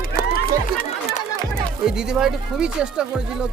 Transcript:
এই দিদিভাইটি খুবই চেষ্টা করেছিল।